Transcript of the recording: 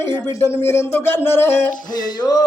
ఈ బిడ్డను మీరెందుకు అన్నారే? అయ్యో.